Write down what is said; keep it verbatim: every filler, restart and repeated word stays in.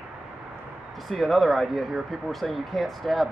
To see another idea here, people were saying you can't stab.